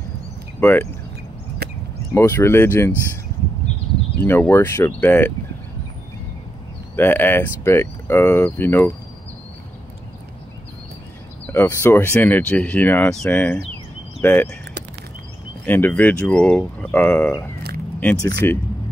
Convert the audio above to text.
But most religions, you know, worship that aspect of, you know, of source energy, you know what I'm saying? That individual entity.